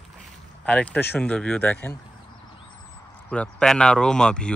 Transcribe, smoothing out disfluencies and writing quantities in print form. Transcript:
আরেকটা সুন্দর ভিউ দেখেন, পুরা প্যানারোমা ভিউ।